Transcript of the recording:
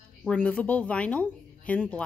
Removable vinyl in black.